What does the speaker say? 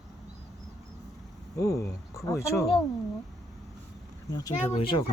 오, 커 보이죠? 3년이네. 3년쯤 돼 보이죠?